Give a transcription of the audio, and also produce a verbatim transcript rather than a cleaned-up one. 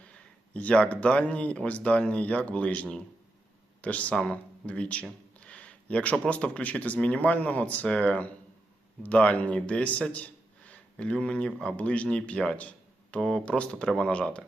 Як дальній, ось дальній, як ближній. Те ж саме двічі. Якщо просто включити з мінімального, це дальній десять люменів, а ближній п'ять, то просто треба нажати.